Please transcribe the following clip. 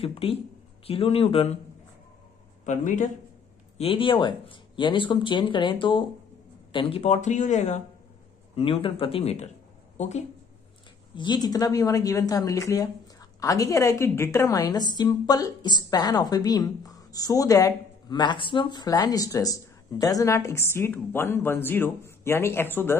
50 kilo newton पर metre, यही दिया हुआ है। यानी इसको हम चेंज करें तो 10 की पावर 3 हो जाएगा न्यूटन प्रति मीटर। ओके, ये जितना भी हमारा गिवन था हमने लिख लिया। आगे कह रहा है कि determine a simple span of a beam so that maximum flange stress does not exceed 110, यानी 110।